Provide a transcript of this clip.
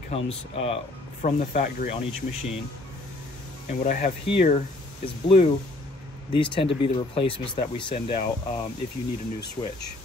Comes from the factory on each machine. And what I have here is blue. These tend to be the replacements that we send out if you need a new switch.